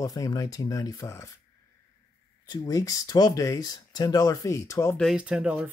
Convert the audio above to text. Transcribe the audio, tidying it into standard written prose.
of Fame 1995. 2 weeks, 12 days, $10 fee. 12 days, $10